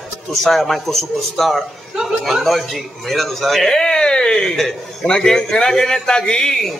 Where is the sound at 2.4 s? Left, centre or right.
Centre.